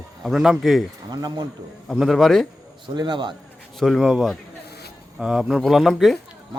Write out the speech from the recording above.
আপনার নাম কি? আমার নাম মন্টু। আপনাদের বাড়ি? সলিমাবাদ। সলিমাবাদ। আপনার পোলার নাম কি?